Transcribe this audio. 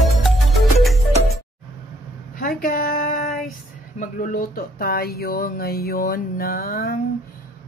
Hi guys! Magluluto tayo ngayon ng